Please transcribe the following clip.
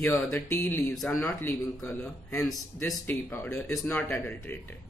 Here the tea leaves are not leaving color, hence this tea powder is not adulterated.